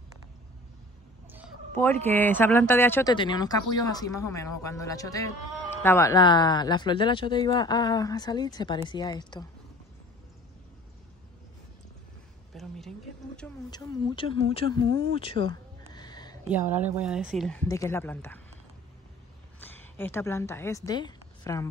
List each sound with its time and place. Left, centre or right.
2.0 s speech: centre
12.5 s a sound: centre
13.4 s speech: centre
15.5 s a sound: centre
16.4 s speech: centre
19.6 s a woman's voice: centre